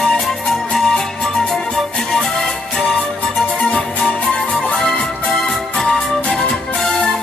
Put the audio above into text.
(no speech)